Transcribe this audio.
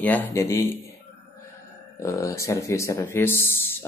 Ya, jadi servis-servis.